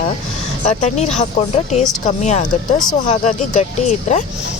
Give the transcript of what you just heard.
ತಣ್ಣೀರು ಹಾಕ್ಕೊಂಡ್ರೆ ಟೇಸ್ಟ್ ಕಮ್ಮಿ ಆಗುತ್ತೆ. ಸೊ ಹಾಗಾಗಿ ಗಟ್ಟಿ ಇದ್ದರೆ.